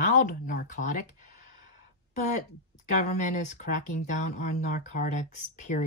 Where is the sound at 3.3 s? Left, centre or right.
Left.